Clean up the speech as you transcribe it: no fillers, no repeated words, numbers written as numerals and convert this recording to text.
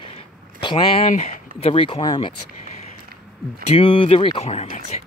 Plan the requirements. Do the requirements.